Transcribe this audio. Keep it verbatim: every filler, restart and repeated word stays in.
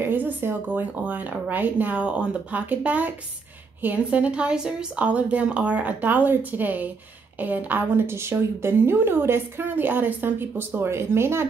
There is a sale going on right now on the PocketBacs hand sanitizers. All of them are a dollar today. And I wanted to show you the new new that's currently out at some people's store. It may not